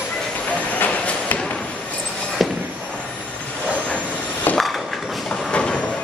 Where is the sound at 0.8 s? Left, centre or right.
Left.